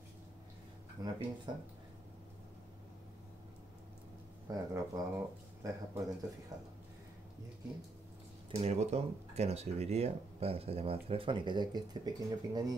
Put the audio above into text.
Una pinza para que lo podamos dejar por dentro fijado. Y aquí tiene el botón que nos serviría para hacer llamadas telefónicas, ya que este pequeño pinganillo.